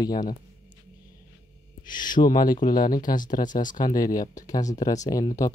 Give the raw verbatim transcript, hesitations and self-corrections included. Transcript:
Degani. Shu molekulalarning konsentratsiyasi qanday deyapti. Konsentratsiya n ni.